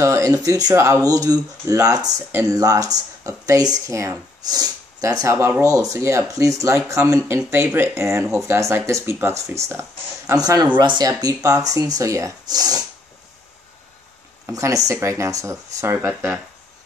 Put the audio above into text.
So in the future, I will do lots and lots of face cam. That's how I roll. So yeah, please like, comment, and favorite, and hope you guys like this beatbox freestyle. I'm kind of rusty at beatboxing, so yeah. I'm kind of sick right now, so sorry about that.